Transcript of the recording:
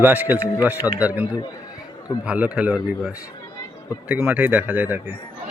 বিভাস খেলছে, বিভাস সর্দার, কিন্তু খুব ভালো খেলোয়াড় বিভাস, প্রত্যেক মাঠেই দেখা যায় তাকে।